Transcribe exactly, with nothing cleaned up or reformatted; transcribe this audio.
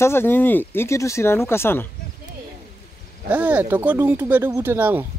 Sasa nyinyi hii kitu sinanuka sana. Eh, to kodung' to bedo bute nang'o?